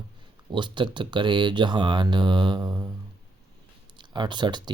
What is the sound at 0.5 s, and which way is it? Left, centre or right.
Speech, centre.